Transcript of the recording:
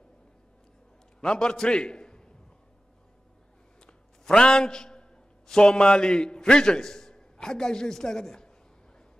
Number three, French Somali regions. Xaggaa isha istaagade.